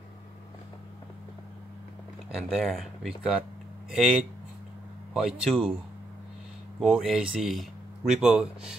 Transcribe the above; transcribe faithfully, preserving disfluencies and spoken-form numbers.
And there we got eight point two volt A C ripple.